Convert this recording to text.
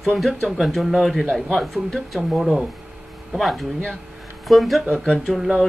Phương thức trong controller thì lại gọi phương thức trong model. Các bạn chú ý nhé. Phương thức ở controller.